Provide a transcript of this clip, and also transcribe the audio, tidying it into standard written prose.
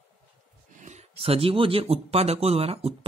સજીવો જે ઉત્પાદકો દ્વારા.